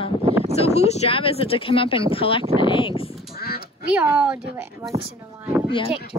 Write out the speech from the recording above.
So whose job is it to come up and collect the eggs? We all do it once in a while. Yeah. Take turns.